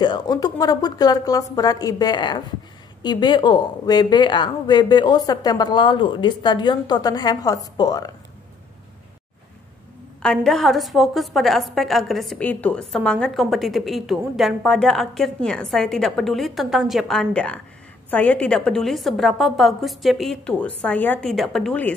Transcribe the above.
Untuk merebut gelar kelas berat IBF, IBO, WBA, WBO September lalu di Stadion Tottenham Hotspur. Anda harus fokus pada aspek agresif itu, semangat kompetitif itu, dan pada akhirnya saya tidak peduli tentang jab Anda. Saya tidak peduli seberapa bagus jab itu, saya tidak peduli.